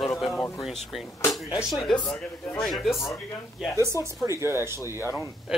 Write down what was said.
Little bit more green screen. Actually, this, Frank, this looks pretty good. Actually, I don't.